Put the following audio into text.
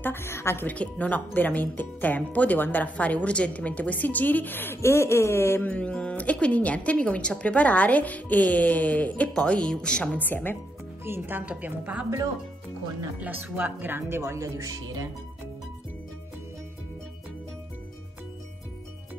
Anche perché non ho veramente tempo, devo andare a fare urgentemente questi giri e quindi niente, mi comincio a preparare e poi usciamo insieme. Qui intanto abbiamo Pablo con la sua grande voglia di uscire.